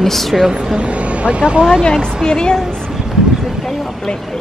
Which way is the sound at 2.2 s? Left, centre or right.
Left.